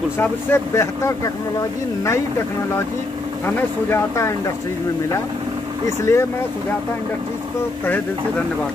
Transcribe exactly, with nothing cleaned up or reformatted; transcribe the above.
सबसे बेहतर टेक्नोलॉजी, नई टेक्नोलॉजी हमें सुजाता इंडस्ट्रीज में मिला, इसलिए मैं सुजाता इंडस्ट्रीज को तहे दिल से धन्यवाद।